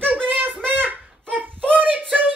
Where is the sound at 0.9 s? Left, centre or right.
Right.